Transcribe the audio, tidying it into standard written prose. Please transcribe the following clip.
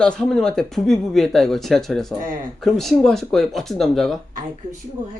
사모님한테 부비부비했다 이거 지하철에서. 네. 그럼 신고하실 거예요? 멋진 남자가? 아이, 그 신고하지.